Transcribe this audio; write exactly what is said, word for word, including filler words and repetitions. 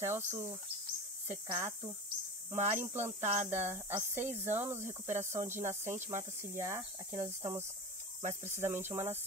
Celso Cecatto, uma área implantada há seis anos, recuperação de nascente mata ciliar. Aqui nós estamos mais precisamente em uma nascente.